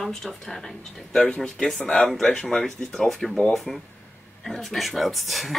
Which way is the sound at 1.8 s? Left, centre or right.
Left.